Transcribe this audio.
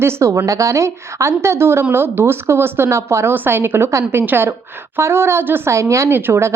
ఉండగానే అంత దూరంలో దూసుకు వస్తున్న ఫరో సైనికులు కనిపించారు. ఫరో రాజు సైన్యాన్ని చూడగా.